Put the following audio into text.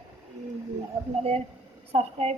আপনাদের সাবস্ক্রাইব।